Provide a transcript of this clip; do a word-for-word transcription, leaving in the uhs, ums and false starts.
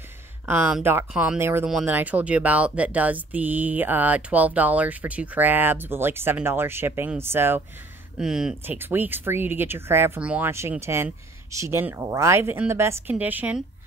Um, dot com. They were the one that I told you about that does the uh, twelve dollars for two crabs with like seven dollars shipping. So mm, it takes weeks for you to get your crab from Washington. She didn't arrive in the best condition.